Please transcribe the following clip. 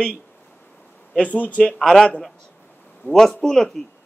એ શું છે? આરાધના છે, વસ્તુ નથી.